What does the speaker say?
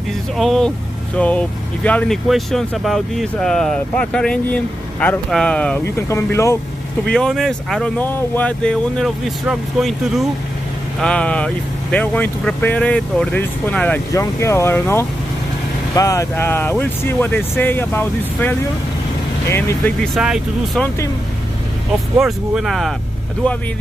This is all. So if you have any questions about this Paccar engine, you can comment below. To be honest, I don't know what the owner of this truck is going to do. If they're going to repair it or they're just gonna like junk it, or I don't know. But we'll see what they say about this failure, and if they decide to do something, of course we're gonna do a video.